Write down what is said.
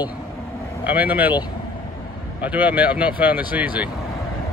I'm in the middle. I do admit I've not found this easy.